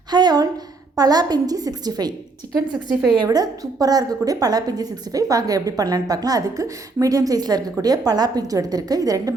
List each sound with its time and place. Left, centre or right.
0.1 s a sound: right
0.9 s a woman's voice: right
3.2 s a woman's voice: right